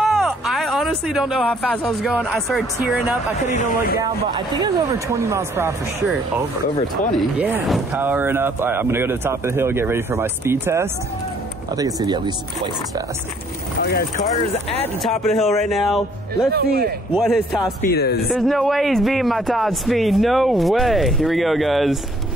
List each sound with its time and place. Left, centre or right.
0.0 s speech: centre
3.4 s speech: left
4.0 s speech: centre
7.2 s speech: centre
13.8 s speech: left
14.8 s speech: centre
16.5 s speech: right
17.1 s speech: centre
17.8 s speech: left
18.3 s speech: centre